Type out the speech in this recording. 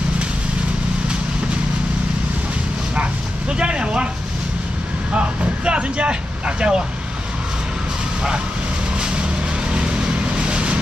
来，剩这尔无啊？啊，这剩这，来，这我，来。